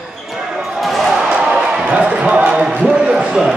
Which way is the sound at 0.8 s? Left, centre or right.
Centre.